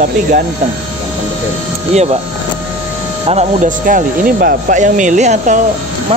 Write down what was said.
Tapi ganteng. Ganteng betul. Iya, Pak. Anak muda sekali. Ini Bapak yang milih atau